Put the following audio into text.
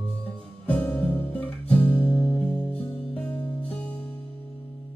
(no speech)